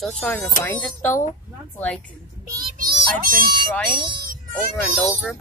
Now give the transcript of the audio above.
Still trying to find it though. Like, I've been trying over and over.